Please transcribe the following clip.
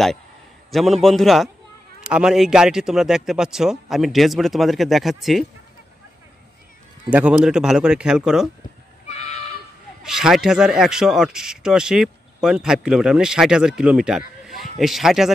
যায়। যেমন বন্ধুরা, আমার এই গাড়িটি তোমরা দেখতে পাচ্ছ, আমি ড্যাশবোর্ডে তোমাদেরকে দেখাচ্ছি। দেখো বন্ধুরা, একটু ভালো করে খেয়াল করো, 60,188.5 কিলোমিটার, মানে 60,000 কিলোমিটার। এই 60,000।